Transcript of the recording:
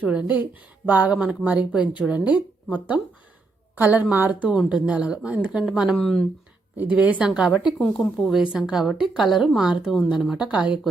చూడండి, బాగా మనకు మరిగిపోయింది చూడండి, మొత్తం కలర్ మారుతూ ఉంటుంది అలాగా. ఎందుకంటే మనం ఇది వేసాం కాబట్టి, కుంకుమ పువ్వు వేసాం కాబట్టి కలరు మారుతూ ఉందన్నమాట కాగే.